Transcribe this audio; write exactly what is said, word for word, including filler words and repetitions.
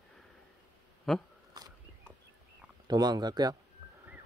어? 도망 안 갈 거야?